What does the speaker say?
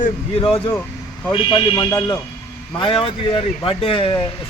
ఈరోజు కౌడిపల్లి మండలంలో మాయావతి గారి బర్త్డే.